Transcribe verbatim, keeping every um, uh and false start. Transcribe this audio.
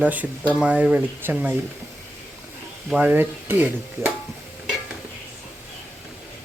ശുദ്ധമായ വെളിച്ചെണ്ണയിൽ വഴറ്റിയെടുക്കുക.